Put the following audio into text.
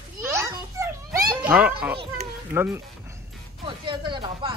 好，好，那。我觉得这个老爸。